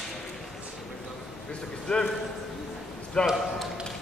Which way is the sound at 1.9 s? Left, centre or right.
Left.